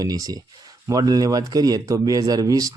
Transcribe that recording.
છે. મોડલની વાત કરીએ તો 2020.